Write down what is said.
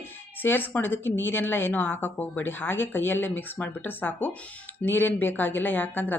ಸೇರಿಸ್ಕೊಂಡಿದ್ದಕ್ಕೆ ನೀರೆಲ್ಲ ಏನೂ ಹಾಕೋಕೆ ಹೋಗಬೇಡಿ, ಹಾಗೆ ಕೈಯಲ್ಲೇ ಮಿಕ್ಸ್ ಮಾಡಿಬಿಟ್ರೆ ಸಾಕು, ನೀರೇನು ಬೇಕಾಗಿಲ್ಲ. ಯಾಕಂದರೆ.